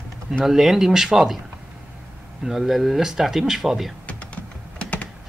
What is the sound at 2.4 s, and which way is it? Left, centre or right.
Speech, centre.